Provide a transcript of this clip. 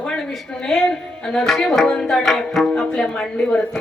भगवान विष्णूने नरसिंह भगवंताने आपल्या मांडीवरती.